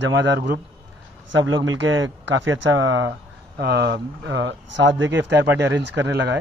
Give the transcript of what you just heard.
जमादार group, सब लोग मिलके काफ़ी अच्छा साथ देके इफ्तार पार्टी अरेंज करने लगा है।